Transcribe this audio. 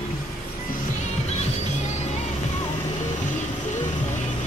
(no speech)